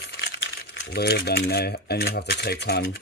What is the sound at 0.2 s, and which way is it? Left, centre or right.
Speech, left.